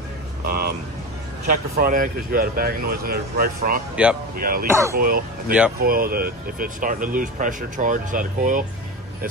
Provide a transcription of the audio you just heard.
Check the front end because you had a banging noise in the right front. Yep. We got a leaky coil. I think the coil, if it's starting to lose pressure, charge inside the coil.